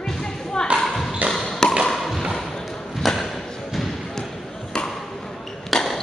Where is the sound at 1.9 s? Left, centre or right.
Centre.